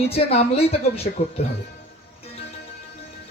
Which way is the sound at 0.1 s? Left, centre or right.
Left.